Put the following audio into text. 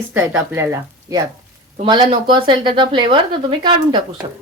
दिसत आहेत आपल्याला यात. तुम्हाला नको असेल त्याचा फ्लेवर तर तुम्ही काढून टाकू शकता.